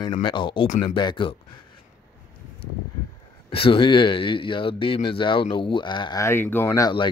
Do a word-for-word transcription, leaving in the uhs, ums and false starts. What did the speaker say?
uh, opening back up. So yeah, y'all demons, I don't know. I, I ain't going out like.